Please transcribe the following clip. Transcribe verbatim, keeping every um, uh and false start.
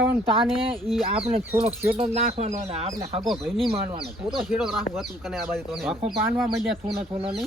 તાને ઈ આપણે થોડોક શેટો જ નાખવાનો અને આપણે હગો ભાઈ નહીં માનવાનો. હું તો શેડો રાખું હતું કને આ બાજુ તો નહીં. આખો પાનવા માંડ્યા થોનો થોનો નહીં.